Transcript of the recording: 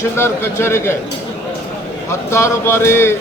ತಹಶೀಲ್ದಾರ್ ಕಚೇರಿಗೆ ಹತ್ತಾರು ಬಾರಿ.